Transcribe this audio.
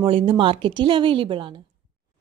ഇന്ന് മാർക്കറ്റിൽ അവൈലബിൾ ആണ്.